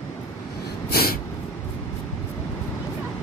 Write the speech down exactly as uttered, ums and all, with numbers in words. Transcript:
(no speech)